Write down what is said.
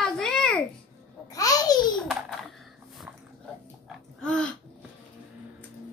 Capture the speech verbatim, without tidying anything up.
There. Okay. Ah.